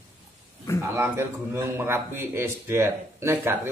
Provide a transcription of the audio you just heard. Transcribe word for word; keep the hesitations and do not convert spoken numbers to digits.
Mak Lampir Gunung Merapi is dead. Negatif.